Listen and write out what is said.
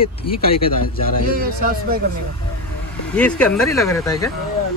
ये काय का जा रहा है? ये साफ सफाई करने का। ये इसके अंदर ही लगा रहता है क्या?